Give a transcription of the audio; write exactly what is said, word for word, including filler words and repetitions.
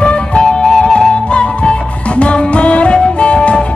Namarendeng.